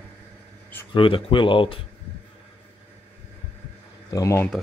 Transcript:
Screw the quill out. The amount I